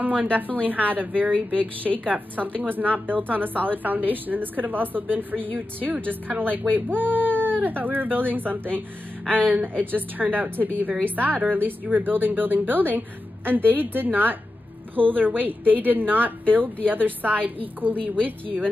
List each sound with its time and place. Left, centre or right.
0.0 s a woman's voice: right